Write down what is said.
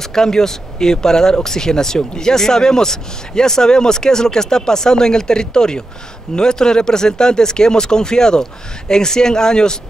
Cambios y para dar oxigenación. Ya sabemos qué es lo que está pasando en el territorio. Nuestros representantes que hemos confiado en 100 años.